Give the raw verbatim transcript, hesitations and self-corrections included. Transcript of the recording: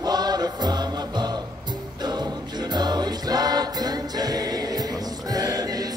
Water from above. Don't you know each cloud contains pennies?